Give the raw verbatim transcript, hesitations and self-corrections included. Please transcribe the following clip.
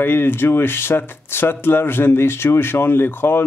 Jewish set- settlers in these Jewish-only colonies.